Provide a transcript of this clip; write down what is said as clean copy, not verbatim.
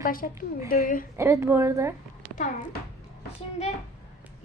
Başlattım mı videoyu? Evet bu arada. Tamam. Şimdi.